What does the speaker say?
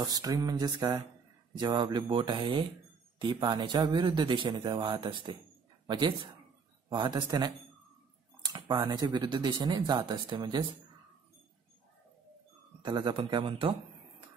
Upstream म्हणजेच काय? जेव्हा आपली बोट आहे ती पाण्याच्या विरुद्ध दिशेने वाहत असते, म्हणजेच वाहत असते नाही, पाण्याच्या विरुद्ध दिशेने जात असते, म्हणजेच त्यालाच आपण काय म्हणतो?